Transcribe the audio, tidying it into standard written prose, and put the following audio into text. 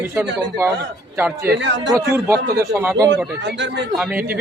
Mission compound চার্চে প্রচুর ভক্তদের সমাগম ঘটেছে। আমি টিভি।